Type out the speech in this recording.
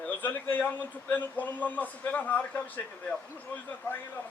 Özellikle yangın tüplerinin konumlanması falan harika bir şekilde yapılmış. O yüzden Tanyel Hanım.